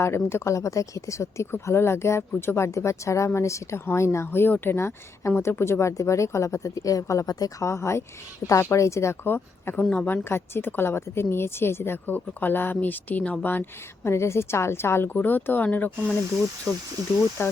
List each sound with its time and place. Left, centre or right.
0.0 s a woman's voice: left
7.6 s speech: left
9.2 s a woman's voice: left
17.4 s speech: left